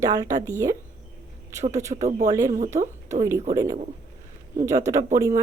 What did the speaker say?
ডালটা দিয়ে ছোট ছোট বলের মতো তৈরি করে নেব। যতটা পরিমাণ।